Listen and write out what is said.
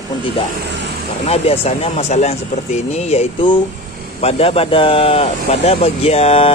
Pun tidak. Karena biasanya masalah yang seperti ini yaitu pada bagian.